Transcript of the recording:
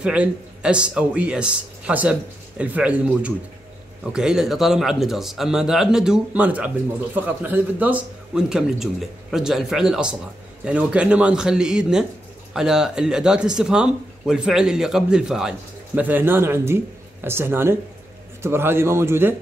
الفعل s أو es حسب الفعل الموجود. okay، طالما عندنا does. اما إذا عندنا do ما نتعب بالموضوع، فقط نحذف ال does ونكمل الجملة، رجع الفعل لاصلها. يعني وكانما نخلي ايدنا على اداه الاستفهام والفعل اللي قبل الفاعل. مثلا هنا أنا عندي هسه هنا اعتبر هذه ما موجودة.